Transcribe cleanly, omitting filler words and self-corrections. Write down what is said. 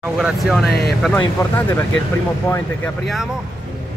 Inaugurazione per noi importante perché è il primo point che apriamo.